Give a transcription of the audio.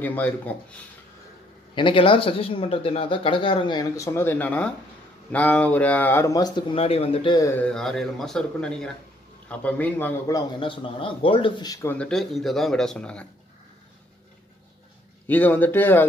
இருக்கும். எனக்கு எல்லோரும் சஜஷன் பண்ணுறது என்ன தான், கடைக்காரங்க எனக்கு சொன்னது என்னென்னா, நான் ஒரு 6 மாதத்துக்கு முன்னாடி வந்துட்டு 6-7 மாதம் இருக்குன்னு நினைக்கிறேன். அப்போ மீன் வாங்கக்குள்ள அவங்க என்ன சொன்னாங்கன்னா, கோல்டு ஃபிஷ்க்கு வந்துட்டு இதை தான் விட சொன்னாங்க. இதை வந்துட்டு.